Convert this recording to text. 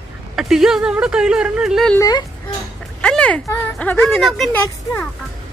ടിയോ, നമ്മുടെ കയ്യിൽ ഒരെണ്ണം ഇല്ലല്ലേ? അല്ലേ? നമുക്ക് നെക്സ്റ്റ് നോക്കാം.